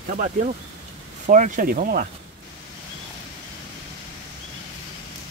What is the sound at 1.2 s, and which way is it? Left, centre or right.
Speech, right.